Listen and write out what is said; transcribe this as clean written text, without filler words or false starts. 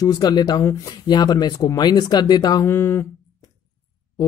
Choose कर लेता हूँ। यहाँ पर मैं इसको माइनस कर देता हूँ।